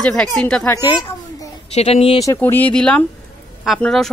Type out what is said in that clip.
যে ভ্যাকসিনটা থাকে সেটা নিয়ে এসে করিয়ে দিলাম। আপনারাও।